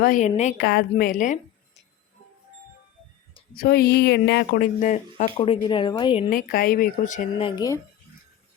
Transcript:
ಎಣ್ಣೆ ಕಾದ್ಮೇಲೆ, ಸೊ ಈಗ ಎಣ್ಣೆ ಹಾಕ್ಕೊಂಡಿದ್ದೀರಲ್ವ, ಎಣ್ಣೆ ಕಾಯಬೇಕು ಚೆನ್ನಾಗಿ.